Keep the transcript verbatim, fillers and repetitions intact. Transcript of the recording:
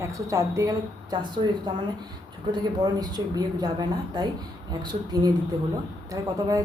একশো চার দিয়ে গেলে চারশো যেত, তার মানে ছোটো থেকে বড় নিশ্চয়ই বিয়োগ যাবে না, তাই একশো তিনে দিতে হলো। তাহলে কত?